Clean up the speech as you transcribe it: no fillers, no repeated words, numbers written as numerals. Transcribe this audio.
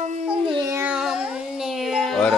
और।